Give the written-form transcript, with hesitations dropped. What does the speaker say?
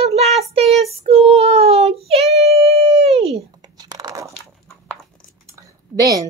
The last day of school! Yay! Then,